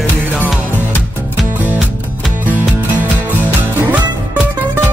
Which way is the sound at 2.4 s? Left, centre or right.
Right.